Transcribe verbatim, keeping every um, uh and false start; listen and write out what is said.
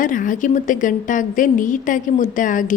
ರಾಗಿ ಮುದ್ದೆ ಗಂಟಾಗದೆ ನೀಟಾಗಿ ಮುದ್ದೆ ಆಗಲಿ.